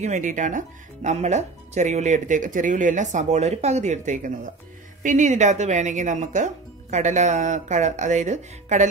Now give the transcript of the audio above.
വേണ്ടിയിട്ടാണ് നമ്മൾ ചെറിയുള്ളി എടുത്തേക്ക്, ചെറിയുള്ളിയല്ല സബോള ഒരു പകുതി എടുത്തേക്കുന്നത്. പിന്നെ ഇതിന്റെ അകത്ത് വേണമെങ്കിൽ നമുക്ക് കടല, അതായത് കടല.